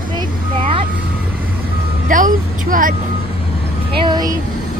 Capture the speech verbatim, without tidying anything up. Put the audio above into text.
Big that. Those trucks carry.